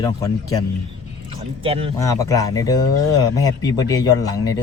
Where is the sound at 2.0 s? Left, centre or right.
Centre.